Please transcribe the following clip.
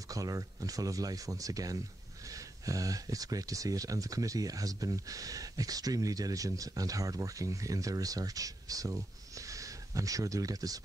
Colour and full of life once again. It's great to see it, and the committee has been extremely diligent and hard-working in their research, so I'm sure they'll get the